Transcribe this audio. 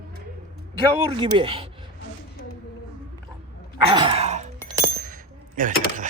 Gavur gibi. Evet arkadaşlar.